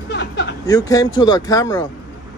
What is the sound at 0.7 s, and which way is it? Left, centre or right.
A man's voice, centre.